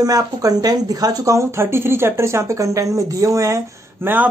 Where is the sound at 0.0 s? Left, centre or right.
Right.